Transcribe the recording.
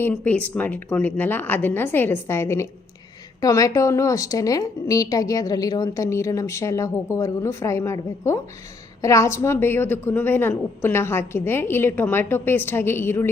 ಏನು ಪೇಸ್ಟ್ ಮಾಡಿಟ್ಕೊಂಡಿದ್ನಲ್ಲ ಅದನ್ನು ಸೇರಿಸ್ತಾ ಇದ್ದೀನಿ. ಟೊಮೆಟೊನು ಅಷ್ಟೇ ನೀಟಾಗಿ ಅದರಲ್ಲಿರುವಂಥ ನೀರಿನ ಅಂಶ ಎಲ್ಲ ಹೋಗೋವರೆಗೂ ಫ್ರೈ ಮಾಡಬೇಕು. ರಾಜ್ಮಾ ಬೇಯೋದಕ್ಕೂ ನಾನು ಉಪ್ಪನ್ನ ಹಾಕಿದ್ದೆ. ಇಲ್ಲಿ ಟೊಮೆಟೊ ಪೇಸ್ಟ್ ಹಾಗೆ ಈರುಳ್ಳಿ.